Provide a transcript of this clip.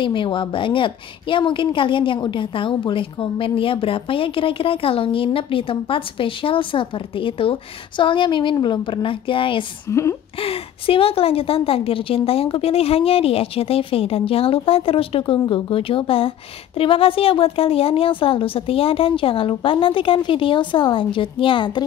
Istimewa banget. Ya mungkin kalian yang udah tahu boleh komen ya, berapa ya kira-kira kalau nginep di tempat spesial seperti itu. Soalnya Mimin belum pernah guys. Simak kelanjutan Takdir Cinta yang Kupilih hanya di SCTV dan jangan lupa terus dukung Gogo Coba. Terima kasih ya buat kalian yang selalu setia dan jangan lupa nantikan video selanjutnya.